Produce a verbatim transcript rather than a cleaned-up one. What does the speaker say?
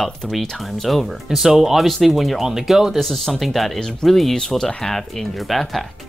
Three times over. And so obviously when you're on the go, this is something that is really useful to have in your backpack.